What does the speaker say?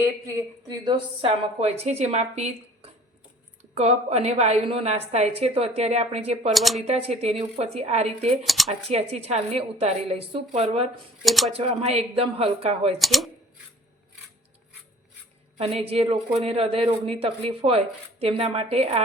એ ત્રિદોષ શામક હોય છે, જેમાં પિત્ત, કફ અને વાયુનો નાશ થાય છે. તો અત્યારે આપણે જે પરવર લીધા છે તેની ઉપરથી આ રીતે આછી આછી છાલને ઉતારી લઈશું. પરવર એ પચવામાં એકદમ હલકા હોય છે અને જે લોકોને હૃદય રોગની તકલીફ હોય તેમના માટે આ.